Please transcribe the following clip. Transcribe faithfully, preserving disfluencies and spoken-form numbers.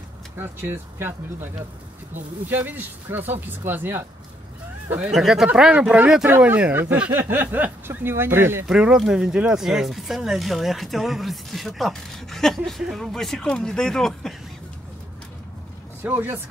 Сейчас через пять минут, ага, тепло будет. У тебя, видишь, кроссовки сквозняк. Так это правильно проветривание? Это ж Чтоб не при- воняли. Природная вентиляция. Я их специально делал, я хотел выбросить еще там. Босиком не дойду. Все, уже.